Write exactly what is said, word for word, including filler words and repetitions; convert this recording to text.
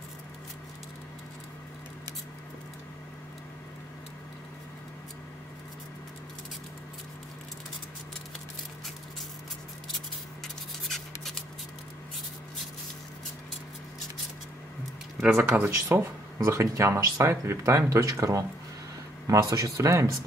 Для заказа часов заходите на наш сайт виптайм точка ру. Мы осуществляем бесплатную.